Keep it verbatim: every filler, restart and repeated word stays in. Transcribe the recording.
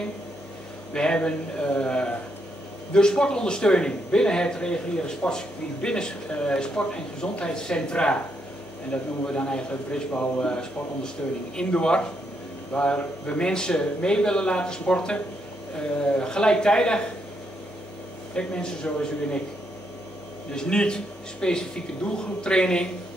We hebben uh, de sportondersteuning binnen het reguliere sportcircuit, binnen uh, sport- en gezondheidscentra. En dat noemen we dan eigenlijk Bridgebouw uh, sportondersteuning indoor. Waar we mensen mee willen laten sporten, uh, gelijktijdig met mensen zoals u en ik. Dus niet specifieke doelgroeptraining.